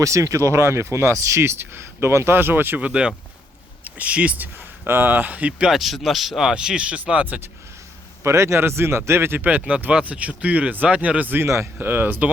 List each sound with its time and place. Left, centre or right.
0.0 s speech: right; by 4.4 s centre
4.9 s speech: right
5.7 s speech: centre
8.2 s speech: right
9.6 s speech: centre
11.4 s speech: right
11.8 s speech: right